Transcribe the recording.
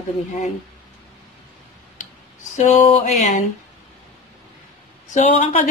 Dumihan. So, ayan. So, ang